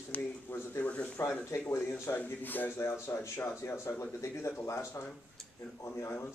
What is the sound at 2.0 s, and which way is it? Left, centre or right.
Speech, left.